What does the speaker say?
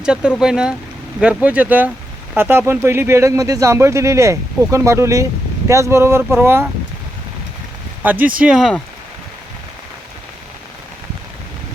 75 रुपयानं घरपोच येतं. आता आपण पहिली बेडगमध्ये जांभळ दिलेली आहे, कोकण भाटोली. त्याचबरोबर परवा अजित सिंह.